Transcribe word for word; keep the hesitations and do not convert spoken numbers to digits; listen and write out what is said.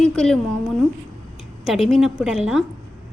సైనికులు మోమును తడిమినప్పుడల్లా.